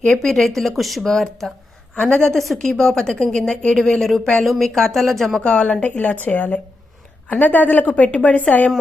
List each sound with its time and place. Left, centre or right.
0.1 s speech: centre
2.0 s a woman's voice: left
2.3 s speech: centre
4.0 s speech: centre
5.4 s a woman's voice: left
5.8 s a woman's voice: left